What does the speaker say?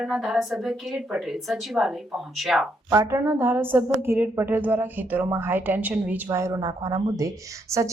ધારાસભ્ય કિરીટ પટેલ સચિવાલય પહોંચ્યા. પાટણના ધારાસભ્ય કિરીટ પટેલ દ્વારા ખેતરોમાં હાઈ ટેન્શન વીજ વાયરો નાખવાના મુદ્દે.